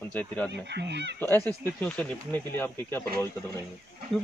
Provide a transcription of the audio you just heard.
पंचायती राज में, तो ऐसी स्थितियों से निपटने के लिए आपके क्या प्रभावी कदम रहेंगे?